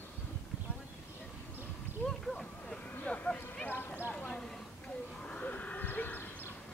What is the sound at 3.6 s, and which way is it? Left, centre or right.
Clip-clop, left.